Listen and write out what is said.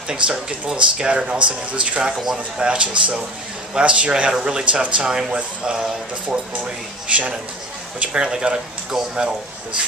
Things start getting a little scattered, and all of a sudden you lose track of one of the batches. So last year I had a really tough time with the Fort Bowie Chenin, which apparently got a gold medal this